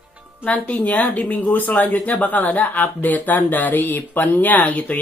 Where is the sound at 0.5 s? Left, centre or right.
Left.